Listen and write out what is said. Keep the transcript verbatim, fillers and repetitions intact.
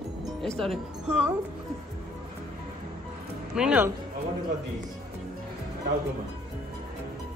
यस्तो अरे। Mrinal. What about these? टाउकोमा।